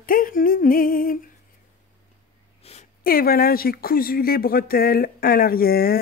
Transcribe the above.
Terminé. Et voilà, j'ai cousu les bretelles à l'arrière.